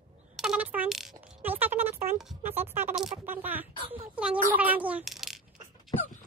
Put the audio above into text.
From the next one. No, you start from the next one. That's it. Start and then you put them there. Then you move around here.